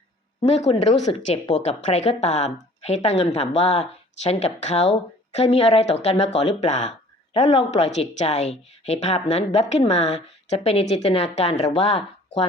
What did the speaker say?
เมื่อคุณรู้สึกเจ็บปวดกับใครก็ตาม ให้ตั้งคำถามว่าฉันกับเขาเคยมีอะไรต่อกันมาก่อนหรือเปล่า แล้วลองปล่อยจิตใจ ให้ภาพนั้นแวบขึ้นมา จะเป็นในจินตนาการหรือว่าความ